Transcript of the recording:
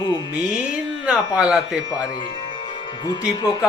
মিন না পালাতে পারে। গুটি পোকা।